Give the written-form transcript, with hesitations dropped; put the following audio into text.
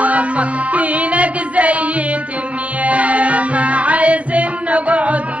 فينك زي تميافة، عايزين نقعد.